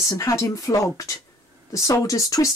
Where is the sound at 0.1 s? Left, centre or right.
Left.